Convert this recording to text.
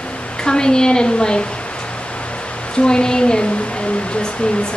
Coming in and like joining and just being so.